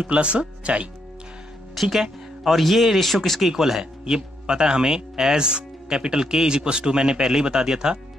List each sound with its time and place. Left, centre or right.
0.0 s speech: right
1.8 s speech: centre
3.3 s speech: centre